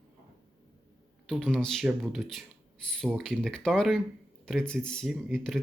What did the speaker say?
Тут у нас ще будуть соки, нектари 37 і 37.